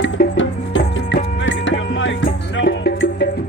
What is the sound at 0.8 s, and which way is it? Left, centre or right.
Music, left.